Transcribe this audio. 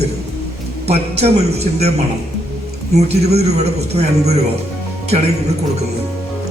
പച്ച മനുഷ്യന്റെ മണം 120 രൂപയുടെ പുസ്തകം 80 രൂപയ്ക്കാണ് ഇവിടെ കൊടുക്കുന്നത്.